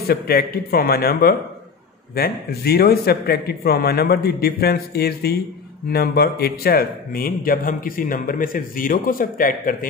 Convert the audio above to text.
Subtracted from a number, when 0 is subtracted from a number, the difference is the number itself. Mean जब हम किसी number में से 0 को subtract करते